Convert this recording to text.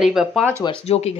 करीब 5 वर्ष, जो कि।